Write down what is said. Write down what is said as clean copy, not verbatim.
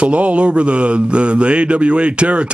All over the AWA territory.